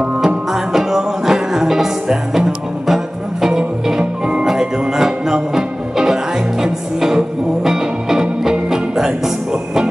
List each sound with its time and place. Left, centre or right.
0.0 s music: centre